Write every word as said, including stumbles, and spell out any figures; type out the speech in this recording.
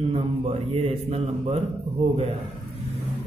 Number, ये rational number हो गया।